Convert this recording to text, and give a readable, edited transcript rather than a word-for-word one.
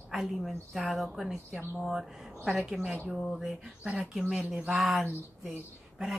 Alimentado con este amor para que me ayude, para que me levante, para